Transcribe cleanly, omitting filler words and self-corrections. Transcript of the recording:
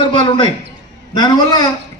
సందర్భాలు ఉన్నాయి. దానివల్ల.